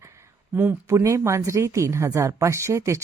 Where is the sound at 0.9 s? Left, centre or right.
Right.